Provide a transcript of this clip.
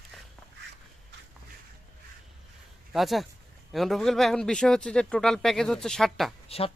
আচ্ছা, এখন রফিকুল ভাই, এখন বিষয় হচ্ছে যে টোটাল প্যাকেজ হচ্ছে 60টা। 60।